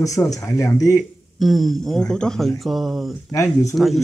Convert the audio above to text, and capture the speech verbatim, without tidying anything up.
色彩靚啲。嗯，我覺得係個。有時。